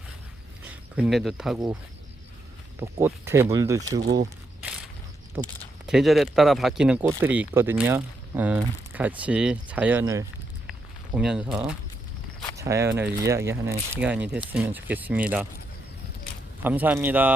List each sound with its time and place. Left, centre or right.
0.7 s speech: centre
2.8 s speech: centre
4.0 s speech: right
5.4 s speech: centre
10.7 s a sound: centre
11.5 s speech: centre
16.6 s speech: centre